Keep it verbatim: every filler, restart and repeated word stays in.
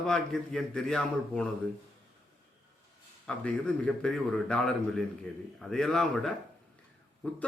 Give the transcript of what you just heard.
பாக்கியத்துக்கு ஏன் தெரியாமல் போனது அப்படிங்கிறது மிகப்பெரிய ஒரு டாலர் மில்லியன் கேள்வி. அதையெல்லாம் விட உத்தம.